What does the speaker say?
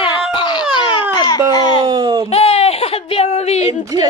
Boom! Abbiamo vinto!